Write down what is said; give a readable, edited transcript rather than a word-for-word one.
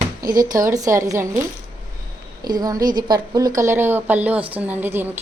ఇది థర్డ్ శారీస్ అండి. ఇదిగోండి, ఇది పర్పుల్ కలర్ పళ్ళు వస్తుందండి దీనికి.